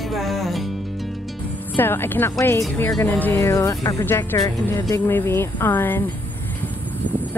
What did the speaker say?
So I cannot wait. We are going to do our projector and do a big movie on the